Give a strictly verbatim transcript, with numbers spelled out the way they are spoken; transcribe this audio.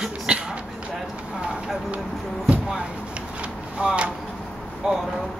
Is that uh, I will improve my uh, oral.